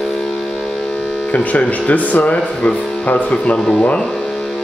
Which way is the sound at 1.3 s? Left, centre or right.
Left.